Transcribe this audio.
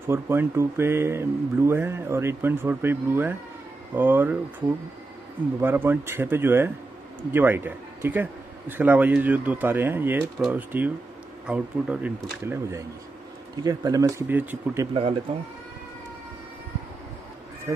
4.2 पे ब्लू है और 8.4 पे ब्लू है और 12.6 पे जो है ये वाइट है, ठीक है। इसके अलावा ये जो दो तारे हैं ये पॉजिटिव आउटपुट और इनपुट के लिए हो जाएंगी, ठीक है। पहले मैं इसके पीछे चिपकू टेप लगा लेता हूँ।